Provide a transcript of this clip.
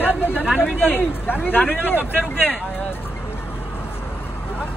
जानवी जी, जानवी जी कब से रुके हैं?